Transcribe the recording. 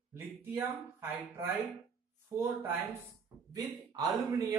Lithium hydride 4 times with aluminium.